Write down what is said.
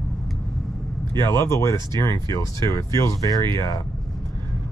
Yeah, I love the way the steering feels too. It feels very,